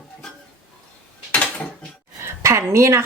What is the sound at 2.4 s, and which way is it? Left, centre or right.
Speech, right.